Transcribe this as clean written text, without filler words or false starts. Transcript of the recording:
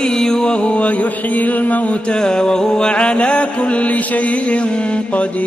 وهو يحيي الموتى وهو على كل شيء قدير.